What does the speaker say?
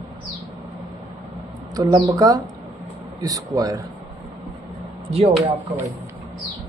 तो लंब का स्क्वायर ये हो गया आपका भाई।